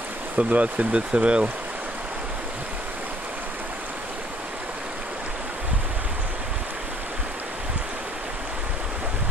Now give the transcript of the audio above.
120 дБ.